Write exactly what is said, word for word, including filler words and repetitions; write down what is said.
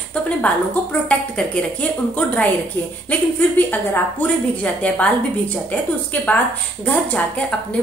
तो अपने बालों को प्रोटेक्ट करके रखिए, उनको ड्राई रखिए। लेकिन फिर भी अगर आप पूरे भीग जाते हैं, बाल भी भीग जाते हैं, तो उसके बाद घर जाकर अपने